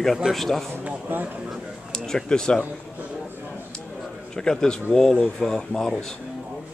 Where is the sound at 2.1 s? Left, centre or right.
Centre.